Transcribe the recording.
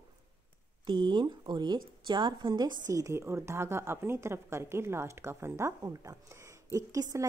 3 और ये 4 फंदे सीधे और धागा अपनी तरफ करके लास्ट का फंदा उल्टा। 21 सिलाई।